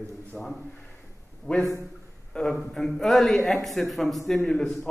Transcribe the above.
And so on, with an early exit from stimulus.